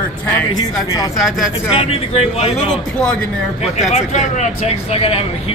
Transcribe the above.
Tanks. That's awesome. It's got to be the Great White. A little plug in there, but that's if I'm driving around Texas, I got to have a huge.